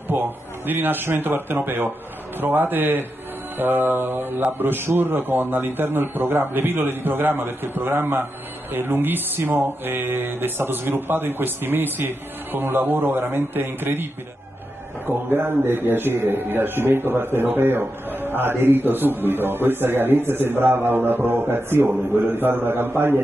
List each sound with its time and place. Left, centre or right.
0.1 s a man's voice: right
15.0 s a man's voice: right